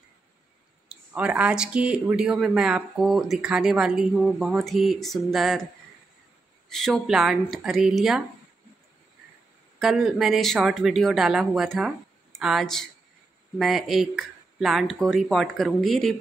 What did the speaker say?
और आज की वीडियो में मैं आपको दिखाने वाली हूँ बहुत ही सुंदर शो प्लांट अरेलिया। कल मैंने शॉर्ट वीडियो डाला हुआ था, आज मैं एक प्लांट को रिपॉट करूँगी।